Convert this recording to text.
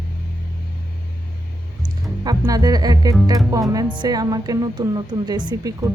আপনাদের এক একটা কমেন্টসে আমাকে নতুন নতুন রেসিপি।